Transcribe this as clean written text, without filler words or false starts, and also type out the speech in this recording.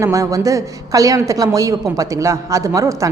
நம்ம வந்து கல்யாணத்துக்கெலாம் மொய் வைப்போம் பார்த்தீங்களா, அது மாதிரி ஒரு.